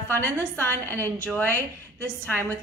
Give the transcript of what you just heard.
Fun in the sun and enjoy this time with